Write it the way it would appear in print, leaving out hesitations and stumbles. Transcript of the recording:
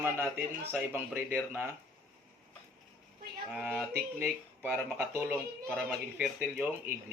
Natin sa ibang breeder na technique para makatulong para maging fertile yung egg.